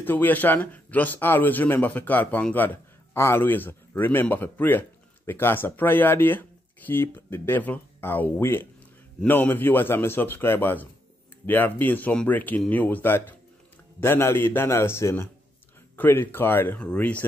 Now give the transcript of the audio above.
Situation, just always remember to call upon God. Always remember to pray, because a prayer day keep the devil away. Now, my viewers and my subscribers, there have been some breaking news that Donnalee Donaldson credit card recently.